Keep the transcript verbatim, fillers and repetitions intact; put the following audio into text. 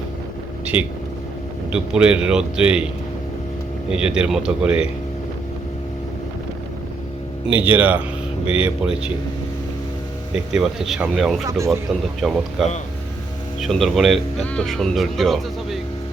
ঠিক দুপুরের রৌদ্রেই নিজেদের মতো করে নিজেরা বেরিয়ে পড়েছি। দেখতে পাচ্ছেন সামনের অংশটুকু অত্যন্ত চমৎকার। সুন্দরবনের এত সৌন্দর্য।